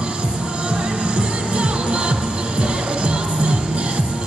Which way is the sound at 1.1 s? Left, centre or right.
Right.